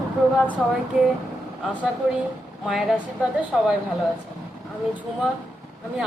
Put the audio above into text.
সুপ্রভাত সবাইকে। আশা করি মায়ের আশীর্বাদে সবাই ভালো আছে। আমি ঝুমা, আমি।